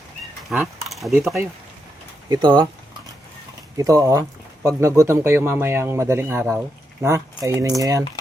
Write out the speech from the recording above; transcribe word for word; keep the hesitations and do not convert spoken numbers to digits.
Ha? Ah, dito kayo. Ito, oh. Ito oh. Pag nagutom kayo mamayang madaling araw, na, kainin nyo yan.